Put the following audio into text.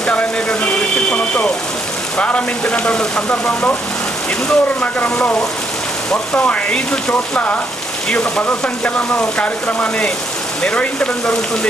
అనేటువంటి దృష్టికోణంతో ప్రారంభించినటువంటి సందర్భంలో ఇందూరు నగరంలో మొత్తం 5 చోట్ల ఈ యొక్క పద సంచలన కార్యక్రమాన్ని నిర్వహించడం జరుగుతుంది.